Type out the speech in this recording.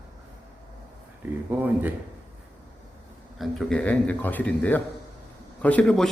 그리고 이제 안쪽에 이제 거실인데요. 거실을 보시면